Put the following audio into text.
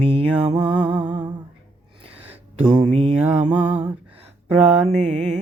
তুমি আমার প্রাণে।